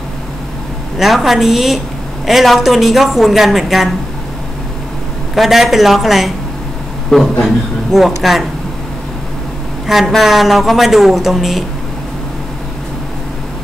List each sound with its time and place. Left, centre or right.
0.9 s speech: centre
5.3 s speech: centre
7.1 s a man's voice: centre
7.4 s speech: centre
9.8 s speech: centre